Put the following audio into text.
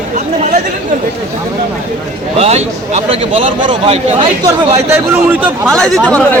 ভাই, আপনাকে বলার পরও ভাই ফাইট করবে ভাই, তাই বলে উনি তো ফালাই দিতে পারবে।